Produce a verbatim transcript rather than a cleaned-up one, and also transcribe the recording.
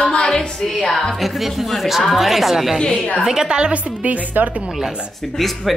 Μου αρέσει. Αυτό ακριβώς μου αρέσει. Μου αρέσει, λέει. Δεν κατάλαβες την πτήση, τώρα τι μου λες. Στην πτήση.